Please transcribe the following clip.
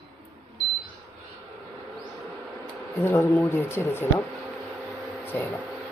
இதில் ஒரு மூடி வச்சு என்ன செய்யலாம், செய்யலாம்.